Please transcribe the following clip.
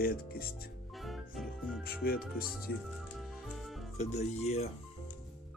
Швидкість. На рахунок швидкості видає.